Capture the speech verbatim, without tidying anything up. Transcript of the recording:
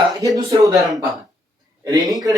हे दुसरं उदाहरण पहा. रेणीकडे.